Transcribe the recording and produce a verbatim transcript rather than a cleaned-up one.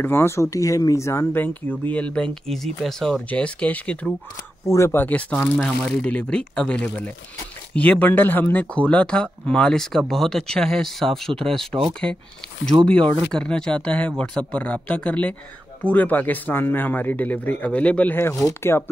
Advance होती है। मीज़ान bank, U B L bank, easy पैसा और जैज़ कैश के थ्रू पूरे पाकिस्तान में हमारी डिलीवरी अवेलेबल है। ये बंडल हमने खोला था, माल इसका बहुत अच्छा है, साफ़ सुथरा स्टॉक है। जो भी ऑर्डर करना चाहता है व्हाट्सएप पर राब्ता कर ले। पूरे पाकिस्तान में हमारी डिलीवरी अवेलेबल है। होप के आप।